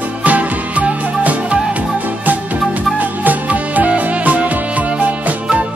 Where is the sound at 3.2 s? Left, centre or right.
Right.